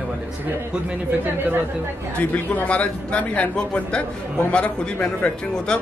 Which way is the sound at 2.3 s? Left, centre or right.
Left.